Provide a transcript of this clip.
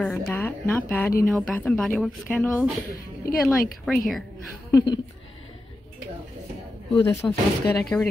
For that, not bad, you know, Bath and Body Works candles you get like right here. Ooh, this one smells good. I can already